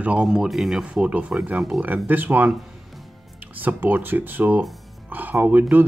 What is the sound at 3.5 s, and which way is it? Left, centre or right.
Speech, right.